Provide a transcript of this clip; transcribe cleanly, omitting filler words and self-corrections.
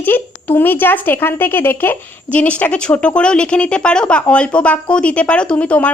তুমি জাস্ট এখান থেকে দেখে জিনিসটাকে ছোট করেও লিখে নিতে পারো বা অল্প বাক্যও দিতে পারো, তুমি তোমার।